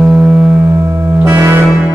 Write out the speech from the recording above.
(no speech)